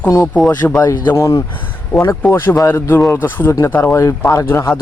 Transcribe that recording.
কোনো প্রবাসী ভাই, যেমন অনেক প্রবাসী ভাইয়ের দুর্বলতার সুযোগ নেই, তারা ওই আরেকজনের হাত।